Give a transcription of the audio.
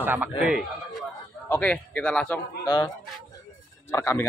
Sama gede. Oke, kita langsung ke perkambingan.